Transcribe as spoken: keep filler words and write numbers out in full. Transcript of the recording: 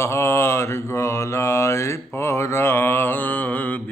গলায় পরাবি।